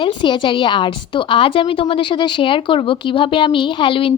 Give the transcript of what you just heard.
সিয়াচারিয়া arts. তো আজ আমি তোমাদের সাথে শেয়ার করব কিভাবে আমি হ্যালোউইন।